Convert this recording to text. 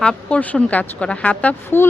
Half portion কাজ করা, হাতা ফুল।